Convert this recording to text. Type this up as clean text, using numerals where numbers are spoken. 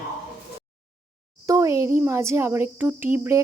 তো এরই মাঝে আবার একটু টি ব্রেক।